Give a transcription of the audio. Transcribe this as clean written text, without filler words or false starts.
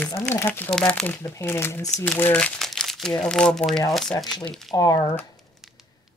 I'm going to have to go back into the painting and see where the Aurora Borealis actually are.